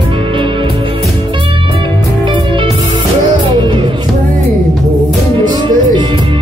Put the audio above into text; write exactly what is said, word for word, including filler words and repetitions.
Well, the train pulled in the station.